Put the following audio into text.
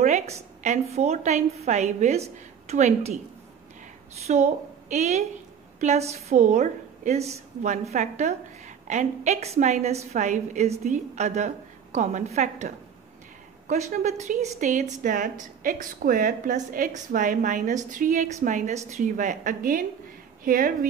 4x and 4 times 5 is 20. So a plus 4 is one factor and x minus 5 is the other common factor. Question number 3 states that x square plus xy minus 3x minus 3y. Again, here we